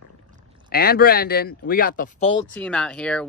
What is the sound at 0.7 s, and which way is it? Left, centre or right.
Speech, left.